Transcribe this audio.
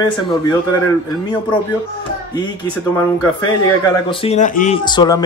Se me olvidó traer el mío propio y quise tomar un café. Llegué acá a la cocina y solamente